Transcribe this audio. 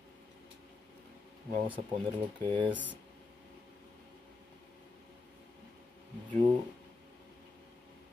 Vamos a poner lo que es.